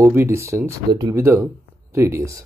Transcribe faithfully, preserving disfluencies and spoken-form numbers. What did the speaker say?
O B distance, that will be the radius.